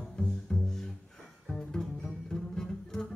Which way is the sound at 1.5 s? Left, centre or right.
Centre.